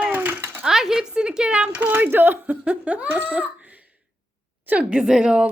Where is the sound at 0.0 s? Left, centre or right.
Right.